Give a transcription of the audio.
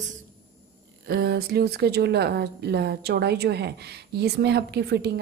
Sleeves के जो चौड़ाई जो है इसमें आपकी फिटिंग।